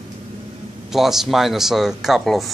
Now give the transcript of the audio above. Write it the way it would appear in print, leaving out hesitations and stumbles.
Plus minus a couple of